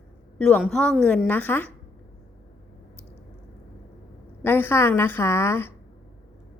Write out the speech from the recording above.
หลวงพ่อเงินนะคะ ด้านข้างนะคะ